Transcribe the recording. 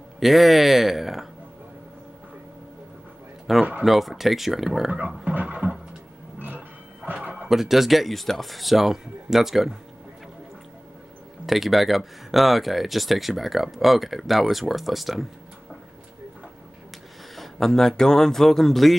Yeah. I don't know if it takes you anywhere. But it does get you stuff, so that's good. Take you back up. Okay, it just takes you back up. Okay, that was worthless then. I'm not going for completion.